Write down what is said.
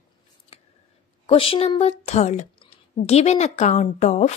Question number third, give an account of